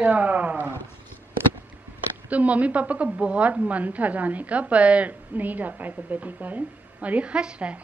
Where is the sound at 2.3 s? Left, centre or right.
Right.